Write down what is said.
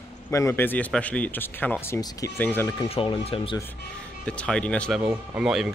When we're busy especially, it just cannot seem to keep things under control in terms of the tidiness level. I'm not even